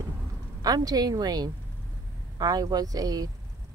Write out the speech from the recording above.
I'm Jane Wayne. I was a